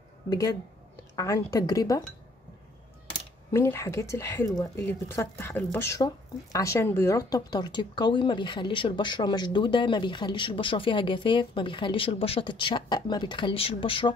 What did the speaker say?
بجد عن تجربة، من الحاجات الحلوة اللي بتفتح البشرة، عشان بيرطب ترطيب قوي، ما بيخليش البشرة مشدودة، ما بيخليش البشرة فيها جفاف، ما بيخليش البشرة تتشقق، ما بتخليش البشرة.